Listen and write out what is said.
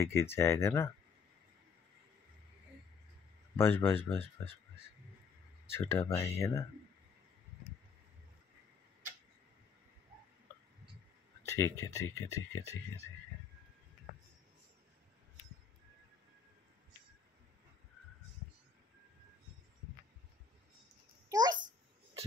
गिर जाएगा ना। बस बस बस बस बस, छोटा भाई है ना। ठीक है ठीक है ठीक है ठीक है ठीक है।